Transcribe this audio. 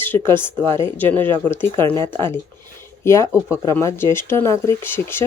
स्टिकर्सद्वारे जनजागृती करण्यात आली. या उपक्रमात ज्येष्ठ नागरिक, शिक्षक.